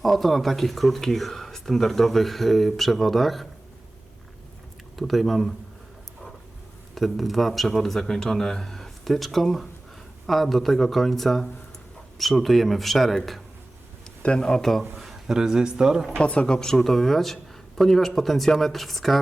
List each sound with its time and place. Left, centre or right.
0.0 s speech: centre
4.9 s speech: centre
6.9 s speech: centre
14.2 s a man's voice: centre
16.1 s speech: left
16.6 s speech: centre